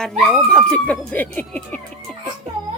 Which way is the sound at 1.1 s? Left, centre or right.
Left.